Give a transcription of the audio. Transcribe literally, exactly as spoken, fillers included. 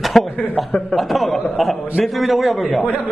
あ、頭が、あ、ネズミの親分が。親分。